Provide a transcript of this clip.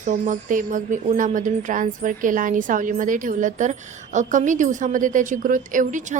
So मग ते मग मी उन्हामधून ट्रान्सफर केला आणि सावलीमध्ये ठेवलं, तर कमी दिवसामध्ये त्याची ग्रोथ एवढी छान.